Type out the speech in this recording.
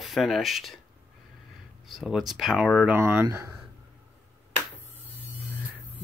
Finished. So let's power it on.